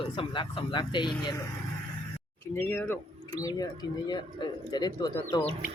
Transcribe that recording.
สำลักสำลักใจเย็นๆลูก กินเยอะๆลูกกินเยอะๆกินเยอะๆเออจะได้ตัวโตๆ